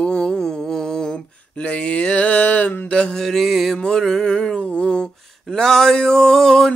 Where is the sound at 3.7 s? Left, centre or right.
Centre.